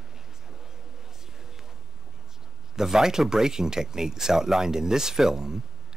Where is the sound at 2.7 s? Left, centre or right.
Centre.